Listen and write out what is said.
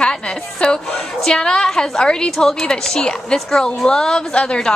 Katniss. So Jana has already told me that this girl loves other dogs.